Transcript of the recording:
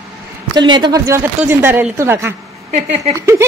चल मैं तो मर जाऊंगा, तू जिंदा रह ले, तू ना खा।